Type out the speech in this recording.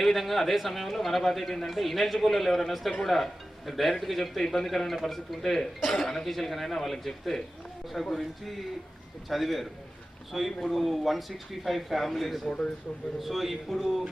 అదేవిధంగా అదే సమయంలో మన బాధ్యత ఏంటంటే ఇనెలిజిబుల్ ఎవరైనా వస్తే కూడా మీరు డైరెక్ట్గా చెప్తే ఇబ్బందికరమైన పరిస్థితి ఉంటే అన్అఫీషియల్గానైనా వాళ్ళకి చెప్తే గురించి చదివారు. సో ఇప్పుడు 165 ఫ్యామిలీస్. సో ఇప్పుడు.